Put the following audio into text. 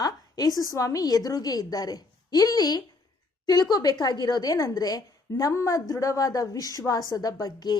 ಯೇಸುಸ್ವಾಮಿ ಎದುರಿಗೆ ಇದ್ದಾರೆ. ಇಲ್ಲಿ ತಿಳ್ಕೋಬೇಕಾಗಿರೋದೇನಂದ್ರೆ ನಮ್ಮ ದೃಢವಾದ ವಿಶ್ವಾಸದ ಬಗ್ಗೆ.